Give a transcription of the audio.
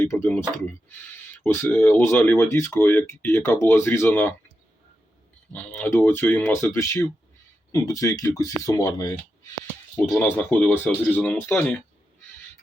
Продемонструю. Ось лоза Лівадійського, яка була зрізана до цієї маси дощів, ну, до цієї кількості сумарної. От вона знаходилася в зрізаному стані.